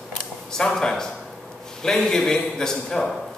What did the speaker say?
Sometimes, plain giving doesn't help.